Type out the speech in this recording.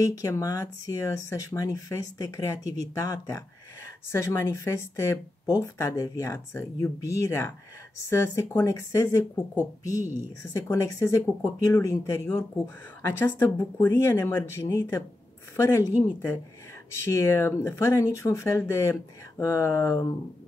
Chemați să-și manifeste creativitatea, să-și manifeste pofta de viață, iubirea, să se conexeze cu copiii, să se conexeze cu copilul interior, cu această bucurie nemărginită, fără limite și fără niciun fel de